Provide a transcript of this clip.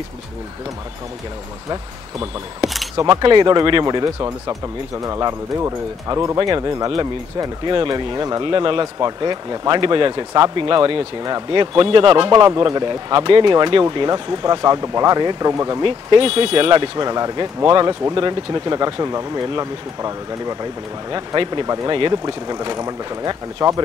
பிடிச்சிருக்குன்றது மறக்காம கீழே கமெண்ட்ஸில் கமெண்ட் பண்ணுங்க. ஸோ மக்களை, இதோட வீடியோ முடியுது. ஸோ வந்து சாப்பிட்ட மீல்ஸ் வந்து நல்லா இருந்தது. ஒரு 60 ரூபாய்க்கு எனக்கு நல்ல meals. And D நகரில் இருக்கீங்கன்னா நல்ல நல்ல ஸ்பாட்டு. நீங்கள் பாண்டி பஜார் சைடு ஷாப்பிங்லாம் வரீங்க வச்சிங்கன்னா அப்படியே கொஞ்சம் தான், ரொம்பலாம் தூரம் கிடையாது. அப்படியே நீங்கள் வண்டியை விட்டீங்கன்னா சூப்பராக சாப்பிட்டு போகலாம். ரேட் ரொம்ப கம்மி, டேஸ்ட் வைஸ் எல்லா டிஷ்ஷுமே நல்லா இருக்கு. மோரலஸ் 1-2 சின்ன சின்ன கரெக்ஷன் இருந்தாலும் எல்லாமே சூப்பராக இருக்கும். கண்டிப்பாக ட்ரை பண்ணி பாருங்க. ட்ரை பண்ணி பார்த்தீங்கன்னா எது பிடிச்சிருக்குன்றதை கமெண்ட்ல சொல்லுங்க. And shop.